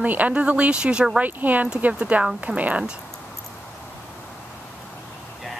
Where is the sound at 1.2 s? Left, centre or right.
Right.